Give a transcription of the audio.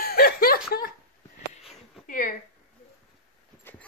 Here.